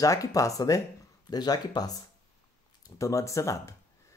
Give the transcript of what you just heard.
Já que passa, né? É já que passa. Então não há de ser nada.